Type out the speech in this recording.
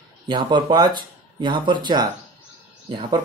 यहाँ पर 5, यहाँ पर 4, यहाँ पर।